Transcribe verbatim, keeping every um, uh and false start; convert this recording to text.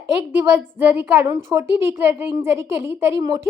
एक दिवस जरी काढून छोटी डिक्लटरिंग जरी केली तरी मोठी.